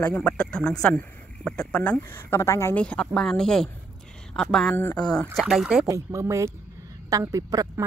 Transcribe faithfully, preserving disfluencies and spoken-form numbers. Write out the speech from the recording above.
ឡូវខ្ញុំបិទទឹកត្រឹមហ្នឹងសិនបិទទឹកប៉ុណ្ណឹងក៏ប៉ុន្តែថ្ងៃនេះអត់បាននេះទេអត់បានចាក់ដីទេមើលមេឃតាំងពីព្រឹក។